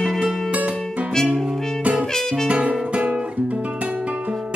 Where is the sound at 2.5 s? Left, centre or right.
Right.